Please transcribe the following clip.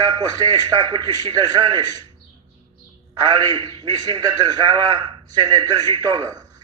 Kako seješ, tako ćeš i da žanješ. Ali mislim da država se ne drži toga.